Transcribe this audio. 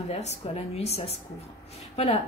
L'inverse, quoi, la nuit, ça se couvre. Voilà.